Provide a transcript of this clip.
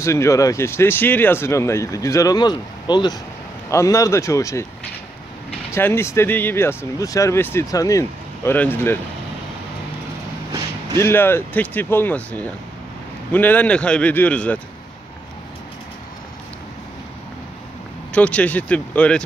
Coğrafi keşfete, şiir yazsın onunla ilgili. Güzel olmaz mı? Olur. Anlar da çoğu şey. Kendi istediği gibi yazsın. Bu serbestliği tanıyın öğrencilere. İlla tek tip olmasın yani. Bu nedenle kaybediyoruz zaten. Çok çeşitli öğretim.